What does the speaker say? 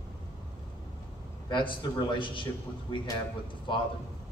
That's the relationship we have with the Father.